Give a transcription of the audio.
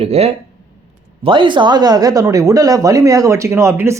வயசு ஆக ஆக தன்னுடைய உடலை வலிமையாக வச்சுக்கணும் அப்படின்னு.